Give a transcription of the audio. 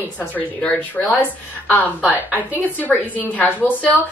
Accessories either, I just realized. But I think it's super easy and casual still.